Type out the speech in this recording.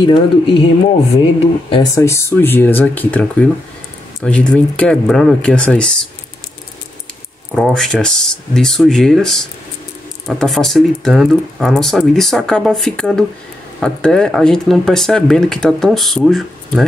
Tirando e removendo essas sujeiras aqui, tranquilo? Então a gente vem quebrando aqui essas crostas de sujeiras para estar facilitando a nossa vida. Isso acaba ficando até a gente não percebendo que tá tão sujo, né?